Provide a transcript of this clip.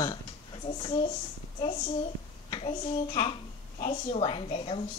这是开始玩的东西。